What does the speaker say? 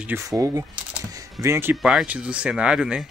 De fogo. Vem aqui parte do cenário, né?